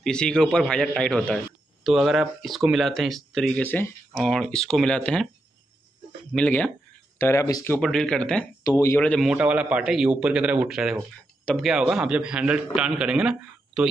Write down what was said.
इसी के ऊपर वाइजर टाइट होता है। तो अगर आप इसको मिलाते हैं इस तरीके से और इसको मिलाते हैं, मिल गया। तो अगर आप इसके ऊपर ड्रिल करते हैं तो ये वाला जो मोटा वाला पार्ट है ये ऊपर की तरफ उठ रहा है। देखो तब क्या होगा, आप जब हैंडल टर्न करेंगे ना तो।